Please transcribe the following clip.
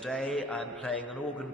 Today I'm playing an organ.